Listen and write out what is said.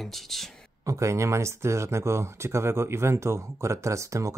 Kręcić. Ok, nie ma niestety żadnego ciekawego eventu akurat teraz w tym okresie.